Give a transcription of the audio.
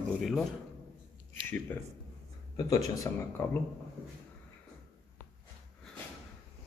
Cablurilor și pe tot ce înseamnă cablu.